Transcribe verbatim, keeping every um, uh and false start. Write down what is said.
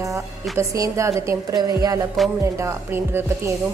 இப்போ சேர்ந்தா அது டெம்பரவரியா இல்லை பெர்மனெண்ட்டா அப்படின்றத பற்றி எதுவும்.